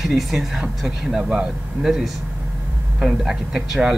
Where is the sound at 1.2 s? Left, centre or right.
Centre.